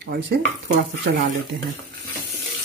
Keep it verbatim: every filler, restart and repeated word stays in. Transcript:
और इसे थोड़ा सा चला लेते हैं।